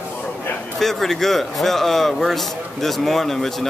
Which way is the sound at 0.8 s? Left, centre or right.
Centre.